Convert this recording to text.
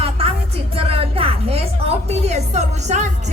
ตั้งจิตเจริญค่ะ Head of Media Solution.